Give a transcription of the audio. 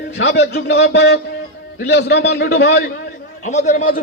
সাবেক যুগ্ম আহ্বায়ক ইলিয়াস রহমান মিঠু ভাই আমাদের মাঝে।